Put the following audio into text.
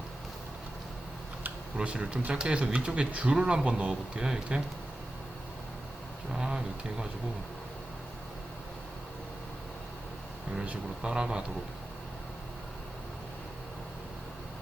브러쉬를 좀 작게 해서 위쪽에 줄을 한번 넣어 볼게요. 이렇게 쫙 이렇게 해가지고 이런 식으로 따라가도록.